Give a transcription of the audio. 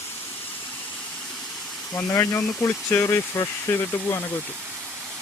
വന്നു കഴിഞ്ഞാൽ ഒന്ന് കുളിച്ച് റിഫ്രഷ് ചെയ്തിട്ട് പോകാനൊക്കെ പറ്റും.